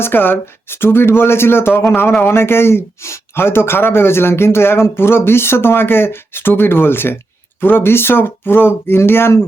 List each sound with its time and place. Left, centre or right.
0.0 s speech: left